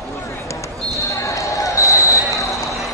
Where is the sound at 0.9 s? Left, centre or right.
Left.